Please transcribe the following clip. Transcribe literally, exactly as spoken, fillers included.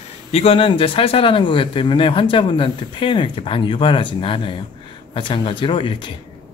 이거는 이제 살살 하는 거기 때문에 환자분들한테 pain을 이렇게 많이 유발하지는 않아요. 마찬가지로 이렇게.